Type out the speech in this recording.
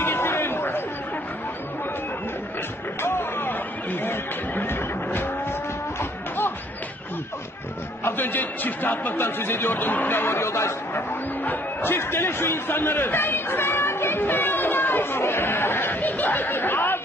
Getirin. Az önce çifte atmaktan söz ediyordun Flavor yoldaş. Çiftele şu insanları. Sen hiç merak etme yoldaş.